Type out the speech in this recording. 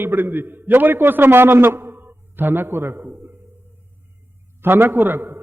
నిలబడింది. ఎవరి కోసం ఆనందం? తన కొరకు, తన కొరకు.